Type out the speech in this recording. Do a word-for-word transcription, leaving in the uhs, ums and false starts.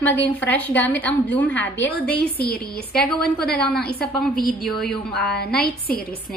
Maging fresh gamit ang Bloom Habit All Day Series. Gagawan ko na lang ng isa pang video yung uh, night series.